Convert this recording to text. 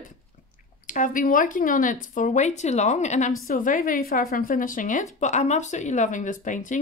I've been working on it for way too long and I'm still very, very far from finishing it, but I'm absolutely loving this painting.